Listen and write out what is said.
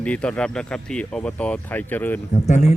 ดีต้อนรับนะครับที่อบตไทยเจริญ ครับตอนนี้